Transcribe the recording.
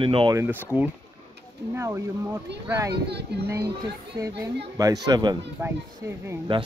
In all in the school? Now you multiply 97 by 7. By 7. That's